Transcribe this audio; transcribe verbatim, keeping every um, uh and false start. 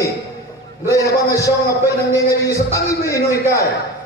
Rei habang asyong ngapai nang ni ngai setang ibe no ikai.